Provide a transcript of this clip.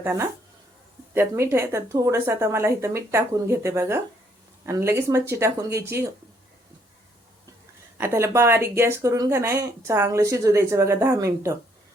ना त्यात मीठ आहे, तर थोडंसं आता मला इथं मीठ टाकून घेते बघा. आणि लगेच मच्छी टाकून घ्यायची. आता त्याला बारीक गॅस करून का नाही चांगलं शिजू द्यायचं बघा 10 मिनटं.